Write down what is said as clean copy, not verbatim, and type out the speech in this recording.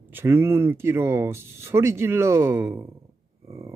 젊은 끼로 소리질러.